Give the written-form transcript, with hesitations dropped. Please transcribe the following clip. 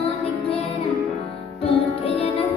Donde quiera, porque ya.